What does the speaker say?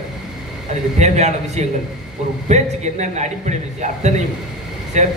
அதுக்கு தேவையான விஷயங்கள், ஒரு பேச்சுக்கு என்னென்ன அடிப்படை விஷயம் அத்தனையும் சேர்த்து.